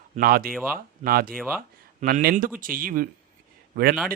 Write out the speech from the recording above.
నా దేవా, నా దేవా, నన్నెందుకు చెయ్యి విడనాడి.